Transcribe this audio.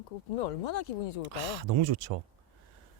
그거 보면 얼마나 기분이 좋을까요? 아, 너무 좋죠.